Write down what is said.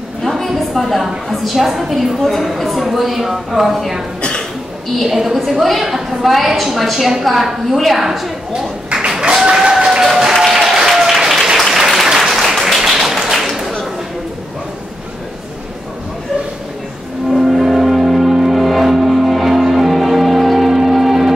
Дамы и господа, а сейчас мы переходим к категории профи. И эту категорию открывает Чумаченко Юля.